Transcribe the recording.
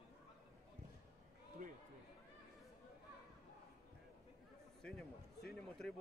Три, три. Синьому три.